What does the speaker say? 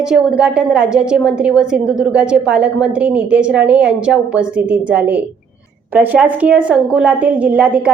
उद्घाटन राज्याचे मंत्री व सिंधुदुर्गाचे पालकमंत्री नितेश राणे यांच्या उपस्थितीत झाले. प्रशासकीय संकुलातील जिल्हाधिकारी.